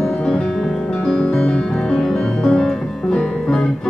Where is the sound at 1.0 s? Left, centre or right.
Centre.